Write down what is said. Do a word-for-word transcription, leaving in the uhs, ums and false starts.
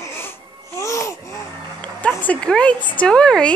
That's a great story.